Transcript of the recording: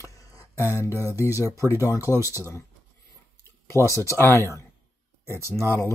And these are pretty darn close to them. Plus, it's iron. It's not aluminum.